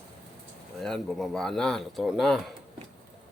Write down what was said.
Ayan, bumaba na, luto na.